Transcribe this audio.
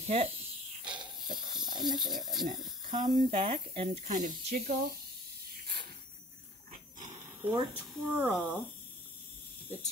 Hit the climb there and then come back and kind of jiggle or twirl the